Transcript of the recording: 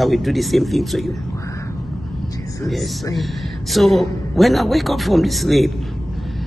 I will do the same thing to you. Wow. Jesus. Yes. So when I wake up from the sleep,